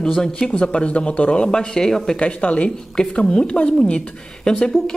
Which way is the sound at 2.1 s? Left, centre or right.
Left.